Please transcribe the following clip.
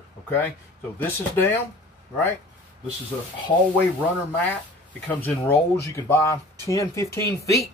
Okay, so this is down, right? This is a hallway runner mat. It comes in rolls. You can buy 10, 15 feet.